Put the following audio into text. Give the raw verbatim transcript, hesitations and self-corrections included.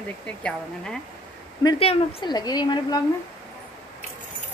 देखते हैं क्या बनाना है। मिलते हैं हम आपसे, लगे रहिए हमारे ब्लॉग में।